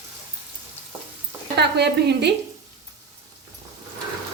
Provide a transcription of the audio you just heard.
टाकूया भेंडी.